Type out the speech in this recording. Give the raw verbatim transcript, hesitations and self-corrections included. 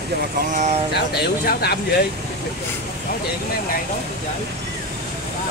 Còn sáu triệu sáu trăm gì? Nói chuyện với mấy ông này nói chuyện vậy.